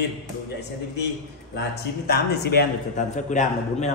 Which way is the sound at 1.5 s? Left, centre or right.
Left.